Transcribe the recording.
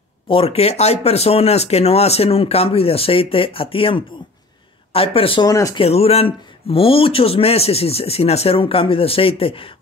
Porque hay personas que no hacen un cambio de aceite a tiempo. Hay personas que duran muchos meses sin hacer un cambio de aceite.